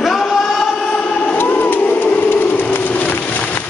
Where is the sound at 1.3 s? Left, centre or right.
Left.